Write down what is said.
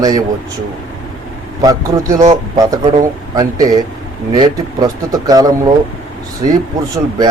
మానేయవచ్చు. ప్రకృతిలో బతకడం అంటే నేటి ప్రస్తుత కాలంలో స్త్రీ పురుషుల.